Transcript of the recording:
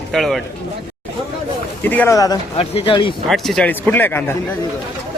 तळवट. किती गेला हो दादा? 840. 840. कुठला आहे कांदा?